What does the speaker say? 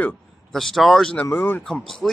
The stars and the moon completely.